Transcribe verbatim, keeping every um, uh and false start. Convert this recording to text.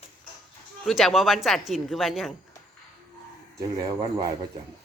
รู้จักว่าวันศาสตร์จีนคือวันหยัง จังแล้ววันไหว้พระจันทร์